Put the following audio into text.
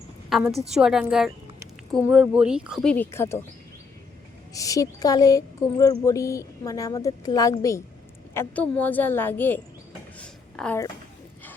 আমাদের চুয়াডাঙ্গার কুমড়োর বড়ি খুবই বিখ্যাত। শীতকালে কুমড়োর বড়ি মানে আমাদের লাগবেই, এত মজা লাগে। আর।